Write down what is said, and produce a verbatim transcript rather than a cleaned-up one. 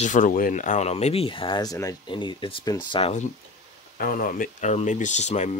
For the win. I don't know. Maybe he has, and I and he, it's been silent. I don't know. Or maybe it's just my.